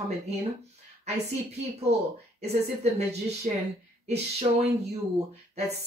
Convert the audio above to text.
Coming in. I see people, it's as if the magician is showing you that.